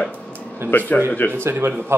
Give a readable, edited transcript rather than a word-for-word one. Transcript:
And it's free, it's anybody in the public.